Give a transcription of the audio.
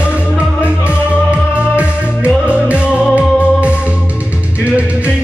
Ta vẫn ai nhớ nhau. Chuyện tình.